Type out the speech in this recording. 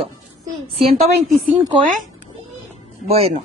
Sí. 125, ¿eh? Bueno.